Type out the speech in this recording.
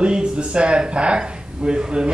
Leads the sad pack with the